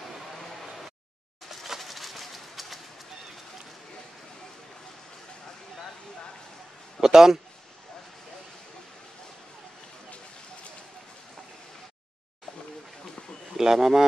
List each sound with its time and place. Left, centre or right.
1.5 s a sound: centre
7.0 s a man's voice: centre
13.6 s a man's voice: centre